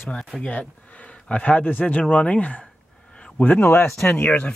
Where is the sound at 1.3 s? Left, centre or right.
Left.